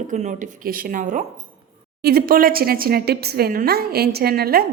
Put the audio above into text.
உங்களுக்கு நோட்டிஃபிகேஷனாக வரும். இது போல் சின்ன சின்ன டிப்ஸ் வேணும்னா என் சேனலில்.